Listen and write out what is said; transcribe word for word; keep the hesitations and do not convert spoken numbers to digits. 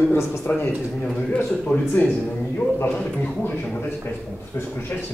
Распространяете измененную версию, то лицензия на нее должна быть не хуже, чем вот эти пять пунктов. То есть включать в